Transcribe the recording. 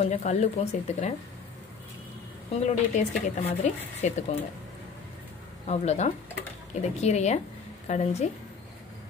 கொஞ்சம் கல்லுப்பும் சேர்த்துக்கிறேன். உங்களுடைய டேஸ்ட்டுக்கு ஏற்ற மாதிரி சேர்த்துக்கோங்க. அவ்வளோதான். இதை கீரையை கடைஞ்சி.